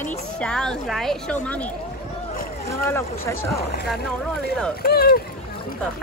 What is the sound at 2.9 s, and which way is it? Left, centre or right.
Speech, centre.